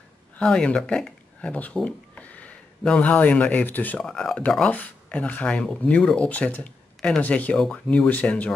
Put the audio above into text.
Haal je hem daar, kijk, hij was groen. Dan haal je hem er even tussen eraf en dan ga je hem opnieuw erop zetten. En dan zet je ook nieuwe sensor.